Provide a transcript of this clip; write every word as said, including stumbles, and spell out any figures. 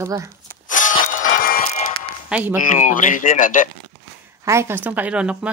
Ba. Hai himat. Nuri de na de. Hai custom kali ronok ma.